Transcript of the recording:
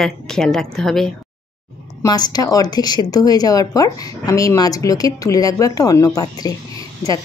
খেয়াল রাখতে হবে। মাছটা অর্ধেক সেদ্ধ হয়ে যাওয়ার পর আমি এই মাছগুলোকে তুলে রাখবো একটা অন্য পাত্রে, যাতে।